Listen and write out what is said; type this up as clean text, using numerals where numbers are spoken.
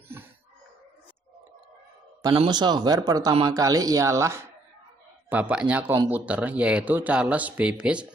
Penemu software pertama kali ialah bapaknya komputer, yaitu Charles Babbage.